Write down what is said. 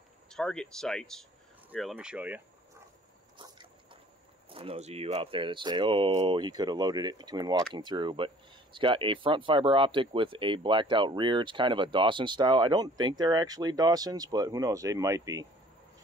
Target sights. Here, let me show you. And those of you out there that say, oh, he could have loaded it between walking through, but it's got a front fiber optic with a blacked out rear. It's kind of a Dawson style. I don't think they're actually Dawson's, but who knows, they might be.